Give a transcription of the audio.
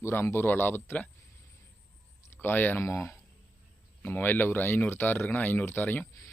ஒரு 50 ரூபா லாபத்தில் காயை நம்ம வயலில் ஒரு 500 தார் இருக்குன்னா 500 தாரையும்.